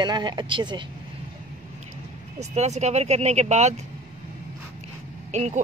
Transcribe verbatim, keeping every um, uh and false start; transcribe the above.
देना है अच्छे से। इस तरह से कवर करने के बाद इनको।